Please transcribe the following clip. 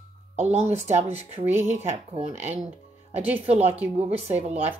A long established career here, Capricorn, and I do feel like you will receive a life